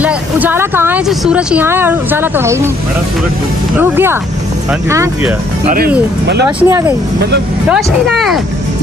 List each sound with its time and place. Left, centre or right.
0.0 s speech: centre
3.7 s speech: centre
6.6 s speech: centre